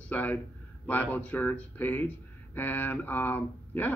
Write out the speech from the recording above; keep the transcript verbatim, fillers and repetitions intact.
Side Bible Church page. And um, yeah.